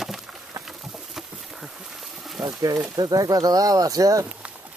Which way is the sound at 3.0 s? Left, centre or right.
Right.